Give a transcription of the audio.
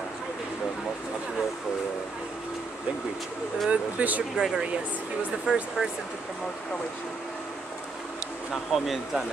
The most popular for language. Bishop Gregory, yes. He was the first person to promote Croatian. 那后面站的。